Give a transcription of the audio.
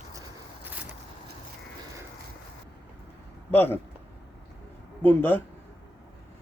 Bakın. Bunda.